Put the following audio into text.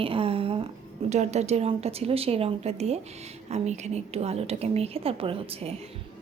জর্দার যে রঙটা ছিল সেই রঙটা দিয়ে আমি এখানে একটু আলুটাকে মেখে তারপরে হচ্ছে।